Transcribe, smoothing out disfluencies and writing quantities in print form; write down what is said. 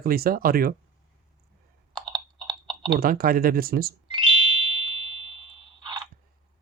Takılıysa arıyor. Buradan kaydedebilirsiniz.